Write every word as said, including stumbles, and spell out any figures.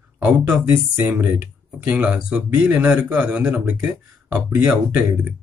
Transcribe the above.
Out of the same rate. ஓகேங்களா? So பியில் என்ன இருக்கோ அது வந்து நம்மளுக்கு அப்படியே அவுட் ஆகிடுது.